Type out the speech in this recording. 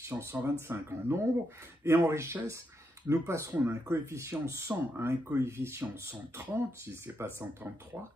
125 en nombre, et en richesse, nous passerons d'un coefficient 100 à un coefficient 130, si ce n'est pas 133.